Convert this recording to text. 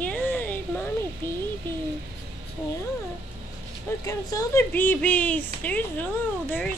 Yeah, mommy baby. Yeah. Look comes other babies. There's.